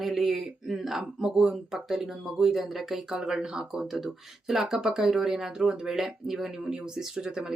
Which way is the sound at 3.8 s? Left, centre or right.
Centre.